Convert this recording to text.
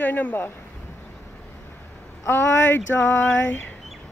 Number. I die.